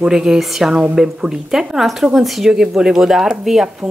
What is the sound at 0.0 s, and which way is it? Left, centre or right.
Speech, centre.